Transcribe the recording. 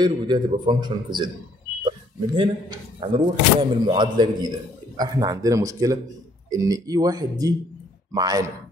ودي هتبقى function في Z. طيب من هنا هنروح نعمل معادلة جديدة. يبقى إحنا عندنا مشكلة ان E واحد دي معانا.